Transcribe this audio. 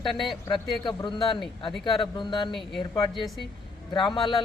వెంటనే ప్రత్యేక బృందాన్ని, అధికార బృందాన్ని ఏర్పాటు చేసి గ్రామాలలో.